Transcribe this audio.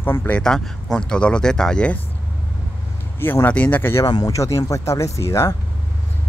Completa con todos los detalles. Y es una tienda que lleva mucho tiempo establecida.